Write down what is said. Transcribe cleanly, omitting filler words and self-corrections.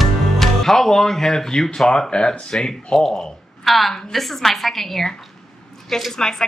How long have you taught at St. Paul? This is my second year. This is my second.